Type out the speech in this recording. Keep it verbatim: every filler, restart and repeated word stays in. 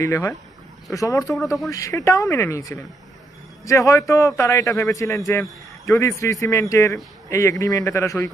হয়। তো সমর্থকরা তখন সেটাও মেনে নিয়েছিলেন যে হয়তো তারা এটা ভেবেছিলেন যে যদি শ্রী সিমেন্টের এই এগ্রিমেন্টে তারা সই।